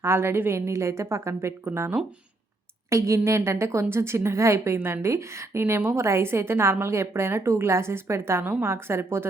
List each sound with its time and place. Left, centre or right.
0.0 s a woman's voice: right
2.9 s a woman's voice: right